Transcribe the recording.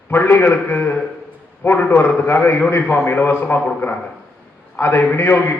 பள்ளிகளுக்கு போட்டுட்டு வர்றதுக்காக யூனிஃபார்ம் இலவசமா கொடுக்கறாங்க. அதை விநியோகிக்க.